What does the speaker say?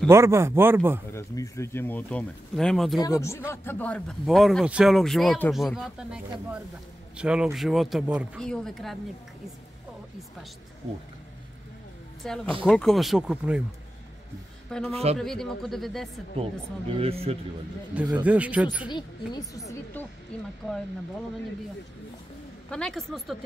Borba, borba. Razmišljat ćemo o tome. Nema drugo. Celog života borba. Borba, celog života borba. Celog života neka borba. Celog života borba. I uvek radnik ispašta. Uvek. A koliko vas ukupno ima? Pa jedno malo pre vidimo oko 90 da smo bili. 94 valjda. 94. Nisu svi, i nisu svi tu. Ima ko je na bolovanju bio. Pa neka smo 100.